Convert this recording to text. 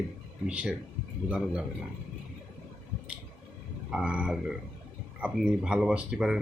বিষে বোঝানো যাবে না। আর আপনি ভালোবাসতে পারেন।